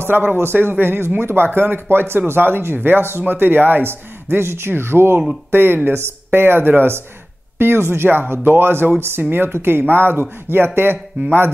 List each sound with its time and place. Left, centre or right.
0.0 s speech: right